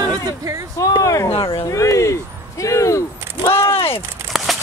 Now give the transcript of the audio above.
With the parachute? 4, Not really. 3, 2, 5.